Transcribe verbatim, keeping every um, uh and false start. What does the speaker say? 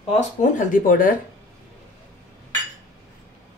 Half spoon haldi powder.